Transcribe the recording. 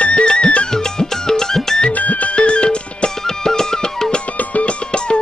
(no speech)